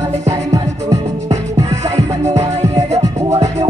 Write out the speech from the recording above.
Shy Man crew. Shy Man, me want hear you. Hold up your.